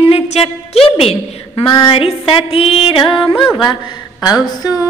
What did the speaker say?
ચક્કી બેન, મારી સાથે રમવા આવશો?